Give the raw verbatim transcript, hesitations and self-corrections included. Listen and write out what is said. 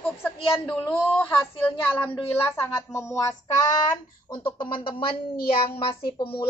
Cukup sekian dulu hasilnya, alhamdulillah sangat memuaskan. Untuk teman-teman yang masih pemula.